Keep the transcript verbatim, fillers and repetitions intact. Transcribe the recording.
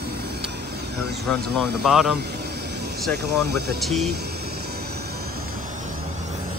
Hose runs along the bottom. Second one with a T.